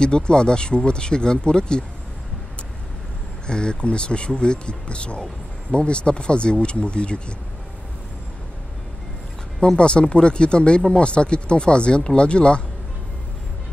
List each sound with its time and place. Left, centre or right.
0.0 s speech: left
3.4 s speech: left
9.8 s speech: left